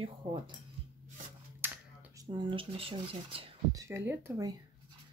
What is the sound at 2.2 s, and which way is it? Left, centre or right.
Speech, centre.